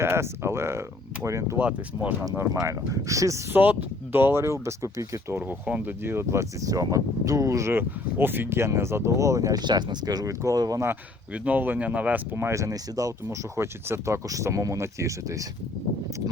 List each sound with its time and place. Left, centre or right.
0.0 s speech: right
1.5 s speech: centre
2.5 s speech: right
3.5 s speech: right
5.4 s speech: centre
6.0 s speech: right
6.7 s speech: right
7.7 s speech: right
9.6 s speech: right
11.3 s speech: centre; by 13.1 s right
13.2 s speech: right